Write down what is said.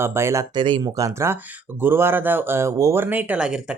ಬಯಲಾಗ್ತಾ ಇದೆ. ಈ ಮುಖಾಂತರ ಗುರುವಾರದ ಓವರ್ ನೈಟಲ್ಲಿ ಆಗಿರ್ತಕ್ಕಂಥ.